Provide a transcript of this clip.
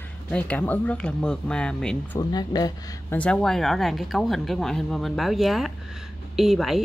Đây, cảm ứng rất là mượt mà, mịn, Full HD. Mình sẽ quay rõ ràng cái cấu hình, cái ngoại hình và mình báo giá. i7.